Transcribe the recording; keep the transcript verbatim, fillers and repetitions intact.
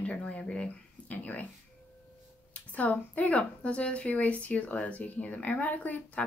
Internally every day. Anyway, so there you go. Those are the three ways to use oils. You can use them aromatically,